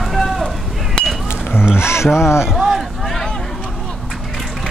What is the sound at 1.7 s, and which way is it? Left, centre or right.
Speech, left.